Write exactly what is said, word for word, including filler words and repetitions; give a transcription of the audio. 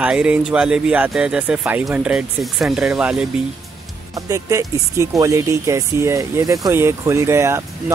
High range वाले भी आते हैं, जैसे five hundred six hundred वाले भी। अब देखते हैं इसकी क्वालिटी कैसी है। ये देखो, ये खुल गया।